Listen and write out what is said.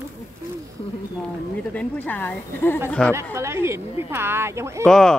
มีแต่เป็นผู้ชาย ครับ ตอนแรกเห็นพี่พายังว่า ก็